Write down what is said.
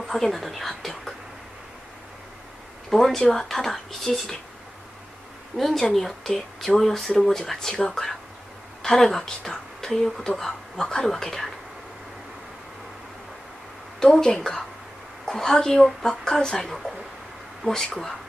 影などに貼っておく。梵字はただ一字で、忍者によって常用する文字が違うから、誰が来たということがわかるわけである。道元が小萩を抜管斎の子、もしくは。